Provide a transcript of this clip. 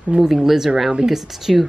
I'm moving Liz around because it's too